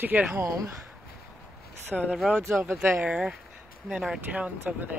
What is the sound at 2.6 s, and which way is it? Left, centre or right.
Speech, right.